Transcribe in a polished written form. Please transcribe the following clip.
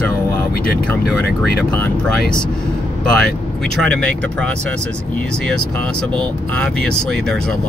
So we did come to an agreed upon price, but we try to make the process as easy as possible. Obviously, there's a